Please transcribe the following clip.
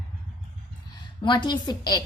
งวดที่ 11